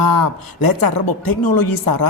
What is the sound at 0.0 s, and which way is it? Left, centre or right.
Speech, left.